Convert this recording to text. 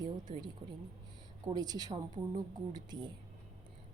দিয়েও তৈরি করিনি, করেছি সম্পূর্ণ গুড় দিয়ে।